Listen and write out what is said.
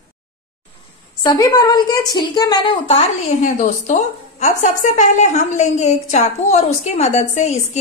सभी परवल के छिलके मैंने उतार लिए हैं दोस्तों। अब सबसे पहले हम लेंगे एक चाकू और उसकी मदद से इसके